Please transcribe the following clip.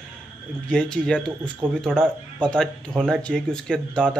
ये चीज़ है, तो उसको भी थोड़ा पता होना चाहिए कि उसके दादा।